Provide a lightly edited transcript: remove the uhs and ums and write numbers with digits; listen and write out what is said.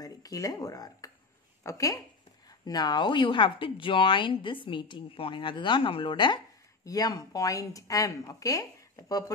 கீழே ஒரு arc. Okay, now you have to join this meeting point. அதுதான் நம்மளோட M, point M. Okay, the purpose.